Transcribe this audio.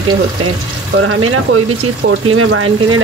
के होते हैं। और हमें ना कोई भी चीज़ पोटली में बांध के नहीं।